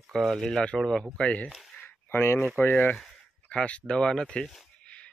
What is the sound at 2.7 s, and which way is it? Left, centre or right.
Speech, left.